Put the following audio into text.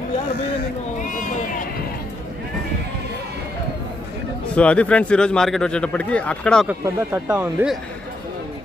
So అది friends ఈరోజు market వచ్చేటప్పటికి అక్కడ ఒక పెద్ద కట్ట ఉంది.